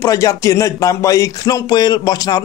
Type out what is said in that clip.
ប្រយ័ត្នជានិច្ច ដើម្បីក្នុងពេលបោះឆ្នោត។